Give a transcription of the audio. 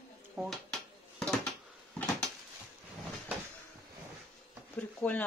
О, всё. Прикольно.